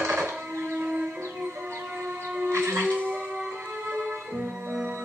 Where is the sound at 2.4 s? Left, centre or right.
Right.